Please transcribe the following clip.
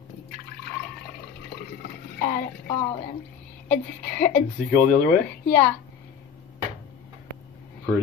Add it all in. Does he go the other way? Yeah. Pretty.